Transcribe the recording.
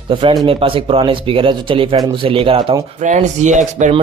तो फ्रेंड्स मेरे पास एक पुराना स्पीकर है, तो चलिए फ्रेंड्स उसे लेकर आता हूँ। फ्रेंड्स ये एक्सपेरिमेंट।